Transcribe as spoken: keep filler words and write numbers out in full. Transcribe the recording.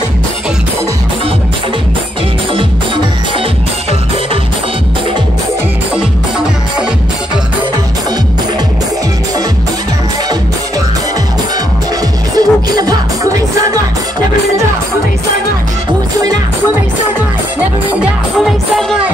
It's a walk in the park, we make so much. Never in the dark, we make so much. Always going out, we make so much. Never in doubt, we make so much.